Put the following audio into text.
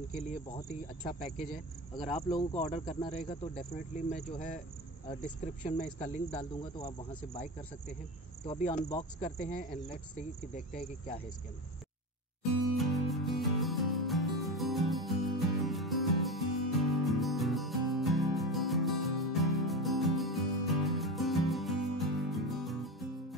उनके लिए बहुत ही अच्छा पैकेज है। अगर आप लोगों को ऑर्डर करना रहेगा तो डेफिनेटली मैं जो है डिस्क्रिप्शन में इसका लिंक डाल दूंगा, तो आप वहां से बाय कर सकते हैं। तो अभी अनबॉक्स करते हैं and let's see कि देखते हैं कि क्या है इसके अंदर।